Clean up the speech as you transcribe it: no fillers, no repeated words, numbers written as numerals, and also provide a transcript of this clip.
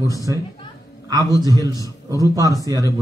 বসছে, আবু জেহেল রূপার চেয়ারে।